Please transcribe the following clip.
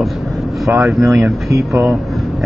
5 million people.